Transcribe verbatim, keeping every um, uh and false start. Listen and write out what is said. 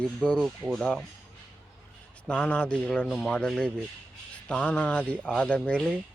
ಇಬ್ಬರೂ ಕೂಡ ಸ್ನಾನಾದಿಗಳನ್ನು ಮಾಡಲೇಬೇಕು. ಸ್ನಾನಾದಿ ಆದ ಮೇಲೆ.